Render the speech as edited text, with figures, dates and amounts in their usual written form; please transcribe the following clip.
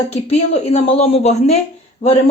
Закипіло і на малому вогні варимо.